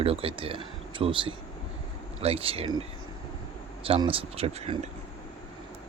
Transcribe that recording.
వీడియోకి అయితే చూసి లైక్ చేయండి, ఛానల్ సబ్స్క్రైబ్ చేయండి.